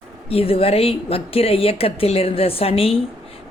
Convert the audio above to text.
இதுவரை வக்கிர இயக்கத்தில் இருந்த சனி.